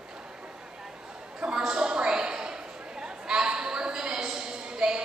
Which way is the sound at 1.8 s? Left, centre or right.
Right.